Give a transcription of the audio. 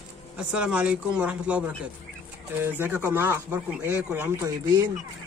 السلام عليكم ورحمة الله وبركاته. ازيكم يا جماعة، أخباركم إيه؟ كل عام طيبين.